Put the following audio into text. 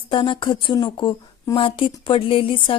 असताना खचू नको. मातीत पडलेली.